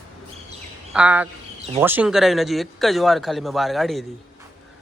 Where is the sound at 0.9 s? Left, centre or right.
Centre.